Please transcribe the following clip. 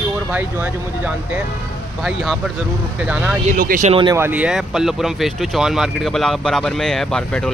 और भाई जो हैं जो मुझे जानते हैं भाई यहाँ पर ज़रूर रुक के जाना। ये लोकेशन होने वाली है पल्लवपुरम phase 2 Chauhan market के बराबर में है भारत पेट्रोल।